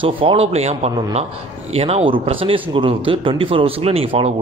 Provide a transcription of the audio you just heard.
So ஃபாலோஅப்பில் ஏன் பண்ணணும்னா, ஏன்னா ஒரு ப்ரெசன்டேஷன் கொடுத்து 24 ஹவர்ஸுக்குள்ளே நீங்கள் ஃபாலோ.